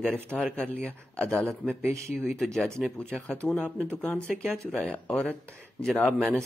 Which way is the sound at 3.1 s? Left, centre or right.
Left.